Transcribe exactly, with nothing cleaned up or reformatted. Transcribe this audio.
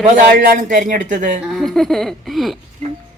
ഒമ്പതാളിലാണ് തെരഞ്ഞെടുത്തത്.